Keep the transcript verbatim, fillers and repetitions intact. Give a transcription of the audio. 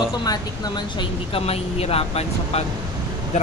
Automatic naman siya, hindi ka mahihirapan sa pag.